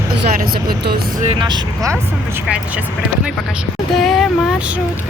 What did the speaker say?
Зараз заплету з нашим класом. Почекайте, зараз я переверну і покажу. Де маршрутка?